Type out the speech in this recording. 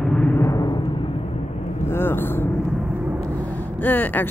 Ugh.